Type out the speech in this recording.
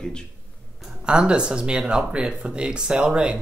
Andis has made an upgrade for the Excelrain